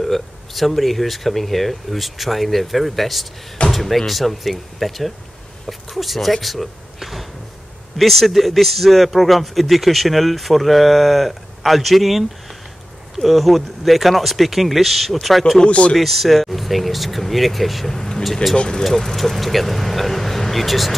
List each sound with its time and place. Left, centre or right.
0.0 s speech: centre
15.6 s speech: left
16.0 s speech: centre
17.8 s vehicle: centre
18.2 s speech: centre
18.6 s speech: left
19.1 s speech: centre